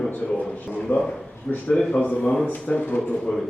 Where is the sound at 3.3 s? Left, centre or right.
Centre.